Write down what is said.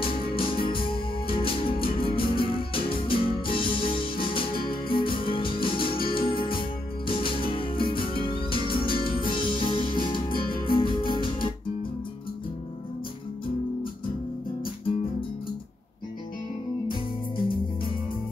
(no speech)